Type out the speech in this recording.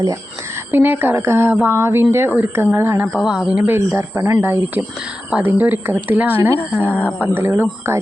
പിന്നെ വാവിന്റെ ഒരുക്കങ്ങളാണ്. അപ്പോൾ വാവിന് ബലിതർപ്പണം ഉണ്ടായിരിക്കും. അപ്പോൾ അതിന്റെ ഒരുക്കത്തിലാണ് പന്തലുകളും.